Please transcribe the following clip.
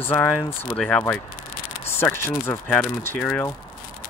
Designs where they have like sections of pattern material.